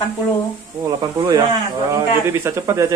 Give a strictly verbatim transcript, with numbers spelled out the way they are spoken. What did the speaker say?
delapan puluh. Oh, delapan puluh ya. Nah, dua tingkat. Oh, jadi bisa cepat ya, Cek.